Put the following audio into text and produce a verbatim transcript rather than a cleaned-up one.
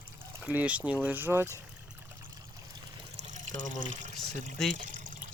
Клешні лежать. Там он сидить.